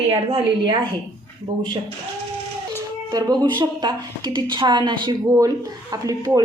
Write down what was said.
तयार झालेली आहे, बघू शकता. तर बघू शकता किती छान अशी गोल आपली पोळी.